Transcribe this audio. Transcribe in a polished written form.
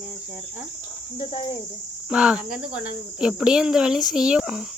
Sir. இந்த தழை இது. வா. அங்கேருந்து கொண்டாந்து கொடுத்தாங்க. எப்படியும் இந்த வேலையும் செய்ய.